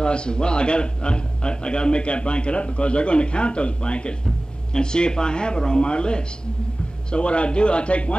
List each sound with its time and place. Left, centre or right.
0.0 s a man's voice: left